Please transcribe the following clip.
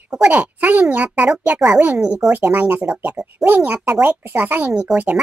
ここで左辺にあった600は右辺に移行してマイナス600。右辺にあった 5x は左辺に移行してマ